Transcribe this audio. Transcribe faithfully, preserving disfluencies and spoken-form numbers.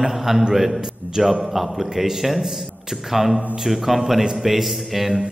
hundred job applications to, com- to companies based in.